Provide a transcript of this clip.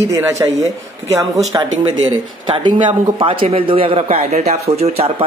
देना चाहिए, क्योंकि हमको स्टार्टिंग में दे रहे। स्टार्टिंग में आप उनको 5 ml दोगे, अगर आपका एडल्ट है, आप सोचो 4-5।